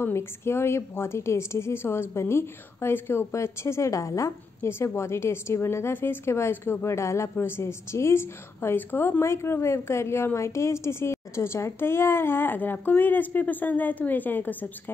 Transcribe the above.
Mix किया और ये बहुत ही टेस्टी सी सॉस बनी और इसके ऊपर अच्छे से डाला, जिससे बहुत ही टेस्टी बना था। फिर इसके बाद इसके ऊपर डाला प्रोसेस चीज़ और इसको माइक्रोवेव कर लिया और हमारी टेस्टी सी नाचो चाट तैयार है। अगर आपको मेरी रेसिपी पसंद आए तो मेरे चैनल को सब्सक्राइब।